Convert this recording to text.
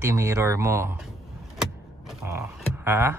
Mirror mo. Oh, ha?